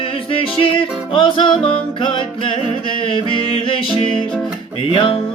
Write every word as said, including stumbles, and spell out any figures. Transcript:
Yüzleşir, o zaman kalpler de birleşir. Yalnız.